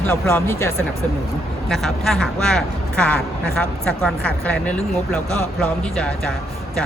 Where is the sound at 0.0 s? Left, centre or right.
Centre.